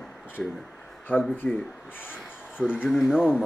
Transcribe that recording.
şeyini. Halbuki sürücünün ne olması?